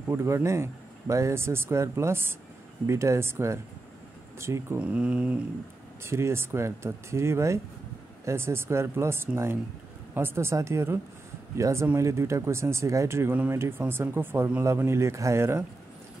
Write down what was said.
Put गर्ने by s square plus beta square, थ्रीको three square त 3 by s square plus 9। हस् त साथीहरू, यो आज मैले दुईवटा क्वेसन सिकाएँ, ट्रिगोनोमेट्रिक फङ्सनको फर्मुला पनि लेखाएर।